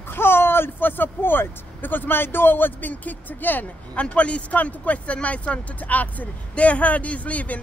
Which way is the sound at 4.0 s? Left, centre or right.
Left.